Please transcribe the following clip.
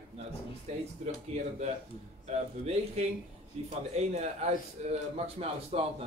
Nou, dat is een steeds terugkerende beweging die van de ene uit maximale stand naar